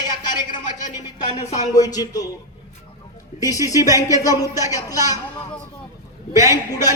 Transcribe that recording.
या कार्यक्रमाच्या निमित्तानं सांगू इच्छितो. डीसीसी बँकेचा मुद्दा घेतला, बँक बुडाली.